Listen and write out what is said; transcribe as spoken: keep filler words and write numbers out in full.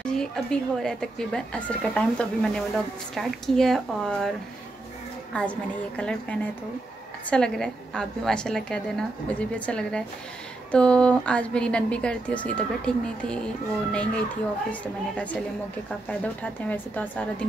जी अभी हो रहा है तकरीबन असर का टाइम, तो अभी मैंने व्लॉग स्टार्ट किया है और आज मैंने ये कलर पहना है तो अच्छा लग रहा है। आप भी माशाल्लाह कह देना, मुझे भी अच्छा लग रहा है। तो आज मेरी नंद भी करती, उसकी तबीयत ठीक नहीं थी, वो नहीं गई थी ऑफिस, तो मैंने कहा चले मौके का फ़ायदा उठाते हैं। वैसे तो आज सारा दिन।